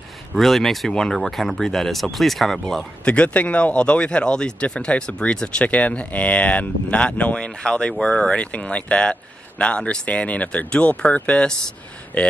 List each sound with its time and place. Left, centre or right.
0.3 s speech: centre
3.1 s speech: left